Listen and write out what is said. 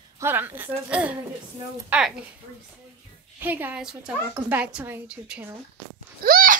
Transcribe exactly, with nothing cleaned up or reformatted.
Hold on. It says we're gonna get snow. Alright. Hey guys, what's up? Welcome back to my YouTube channel.